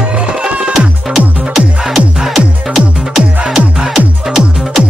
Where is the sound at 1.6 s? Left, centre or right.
Centre.